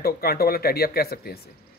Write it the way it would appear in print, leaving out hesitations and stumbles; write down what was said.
कांटों वाला टैडी आप कह सकते हैं इसे।